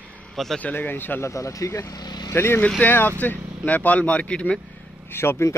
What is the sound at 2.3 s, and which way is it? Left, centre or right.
Speech, left.